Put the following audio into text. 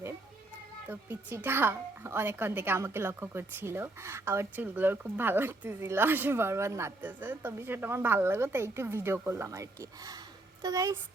তো পিচ্চিটা অনেকক্ষণ থেকে আমাকে লক্ষ্য করছিল, আবার চুলগুলোর খুব ভালো লাগতেছিল, আসে বারবার নাড়তেছে। তো বিষয়টা আমার ভালো লাগলো, তাই একটু ভিডিও করলাম আর কি। তো গাইস।